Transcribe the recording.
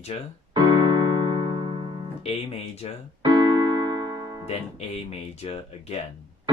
A major, then A major again.